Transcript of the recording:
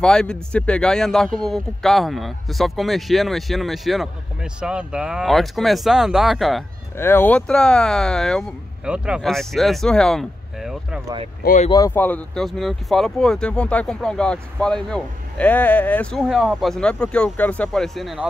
Vibe de você pegar e andar com o carro, mano. Você só ficou mexendo, mexendo, mexendo. Quando começar a andar. A hora que você começar a andar, cara, é outra. É outra vibe, né? É surreal, mano. É outra vibe. Ô, igual eu falo, tem uns meninos que falam, pô, eu tenho vontade de comprar um Galaxy. Fala aí, meu. É surreal, rapaz. Não é porque eu quero se aparecer nem nada.